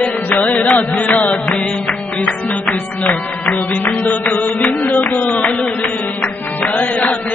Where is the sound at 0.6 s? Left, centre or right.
Left.